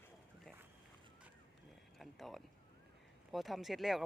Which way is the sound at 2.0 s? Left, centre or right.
Centre.